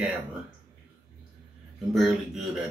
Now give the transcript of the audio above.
Scammer. I'm barely good at.